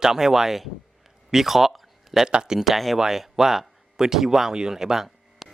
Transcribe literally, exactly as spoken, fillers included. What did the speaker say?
จำให้ไว วิเคราะห์และตัดสินใจให้ไวว่าพื้นที่ว่างมันอยู่ตรงไหนบ้าง